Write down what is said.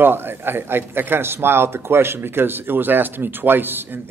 Well, I kind of smile at the question because it was asked to me twice in